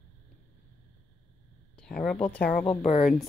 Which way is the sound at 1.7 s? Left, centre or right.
Centre.